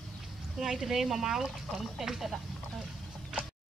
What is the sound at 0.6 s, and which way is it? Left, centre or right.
Speech, centre.